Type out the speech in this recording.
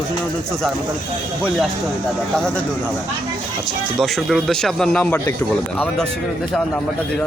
রসুনের মতন চোষার মতন বলে আসতে হবে দাদা, তাতে দুধ হবে। আচ্ছা, তো দর্শকদের উদ্দেশ্যে আপনার নাম্বারটা একটু বলে দেন। আমার দর্শকের উদ্দেশ্যে আমার নাম্বারটা 0।